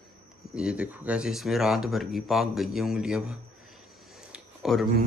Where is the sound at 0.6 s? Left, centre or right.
Centre.